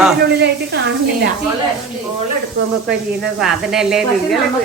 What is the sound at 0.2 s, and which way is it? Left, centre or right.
A woman's voice, right.